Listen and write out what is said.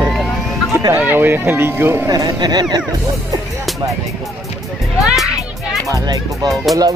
Kita kaway ng ligo. Malay ko. Malay ko ba? Wala.